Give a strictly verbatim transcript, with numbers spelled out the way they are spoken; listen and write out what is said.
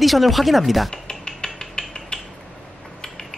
컨디션을 확인합니다.